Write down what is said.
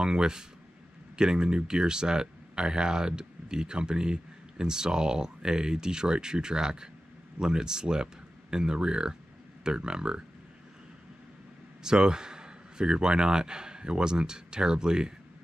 Along with getting the new gear set, I had the company install a Detroit Truetrac limited slip in the rear third member. So figured why not? It wasn't terribly